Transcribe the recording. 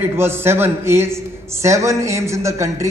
It was 7 AIIMS in the country.